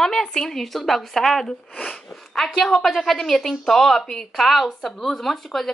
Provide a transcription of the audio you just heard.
Homem é assim, gente, tudo bagunçado. Aqui é roupa de academia, tem top, calça, blusa, um monte de coisa de